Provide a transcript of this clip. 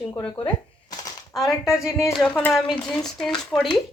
করে করে। আর একটা জিনিস, যখন আমি জিন্স টিন্স পরি।